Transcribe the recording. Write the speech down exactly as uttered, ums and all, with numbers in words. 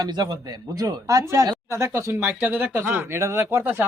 আমি জবাব দেন, বুঝছো? আচ্ছা। এটা দেখতাছুন, মাইকটা যে দেখতাছুন, এটা যে করতাছে।